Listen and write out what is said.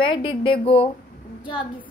Where did they go? Job.